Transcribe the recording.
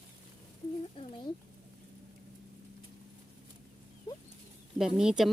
เอาไหม แบบนี้จะ